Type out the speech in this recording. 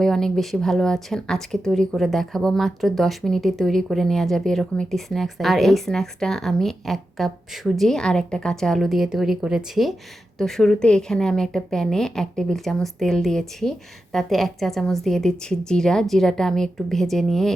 অনেক বেশি ভালো আছেন। আজকে তৈরি করে দেখাবো মাত্র 10 মিনিটে তৈরি করে নেওয়া যাবে এরকম একটি স্ন্যাক্স। আর এই স্ন্যাক্সটা আমি 1 কাপ সুজি আর একটা কাঁচা আলু দিয়ে তৈরি করেছি। তো শুরুতে এখানে আমি একটা প্যানে 1 টেবিল চামচ তেল দিয়েছি, তাতে 1 চা চামচ দিয়ে দিচ্ছি জিরা। জিরাটা আমি একটু ভেজে নিয়ে